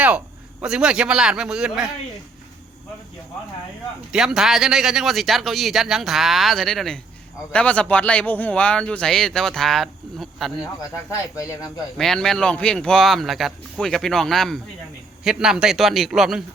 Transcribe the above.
ว ว่าสิเมือเขมราฐไหมมื้ออื่นไหม ว่ามันเกี่ยวของถ่ายเนาะ เตรียมถ่าจังได๋ก็ยังว่าสิจัดเก้าอี้จัดหยังถ่าใส่ได้เดี๋ยวนี้ แต่ว่าสปอตไลท์บ่ฮู้ว่ามันอยู่ไส แต่ว่าถ่าอัน อันนี้เขาก็ทักทายไปเรียกน้ำย่อย แม่น แม่น ร้องเพลงพร้อม แล้วก็คุยกับพี่น้องนำ นี่ยังนี่ เฮ็ดน้ำใต้ตอนอีกรอบนึง